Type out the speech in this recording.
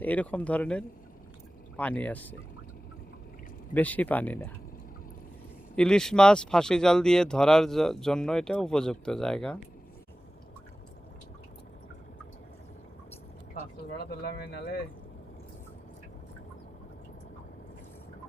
এরকম ধরনের পানি আছে, বেশি পানি না। ইলিশ মাছ ফাঁসি জাল দিয়ে ধরার জন্য এটা উপযুক্ত জায়গা।